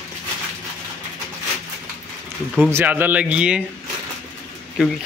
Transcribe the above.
भूख ज़्यादा लगी है क्योंकि।